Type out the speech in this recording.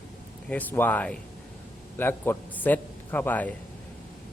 HY และกด Set เข้าไป